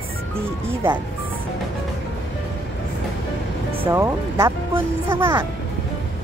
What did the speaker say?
The events. So, 나쁜 상황.